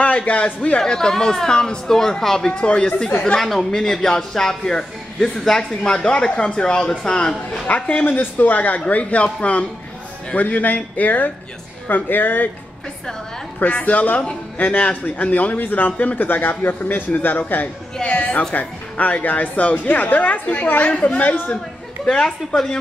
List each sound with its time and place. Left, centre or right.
0.0 s speech: left
3.3 s speech: centre
8.0 s a man's voice: left
13.6 s a man's voice: left
18.0 s a woman's voice: left